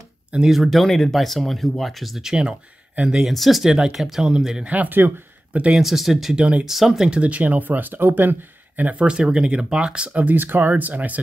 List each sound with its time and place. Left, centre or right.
0.5 s speech: centre
3.3 s speech: centre
3.7 s speech: centre
4.6 s speech: right
5.8 s speech: centre
6.3 s speech: centre
7.2 s speech: right
10.2 s speech: right